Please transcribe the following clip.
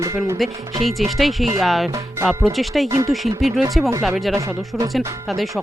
মণ্ডপের মধ্যে। সেই চেষ্টাই, সেই প্রচেষ্টাই কিন্তু শিল্পীর রয়েছে এবং ক্লাবের যারা সদস্য রয়েছেন তাদের।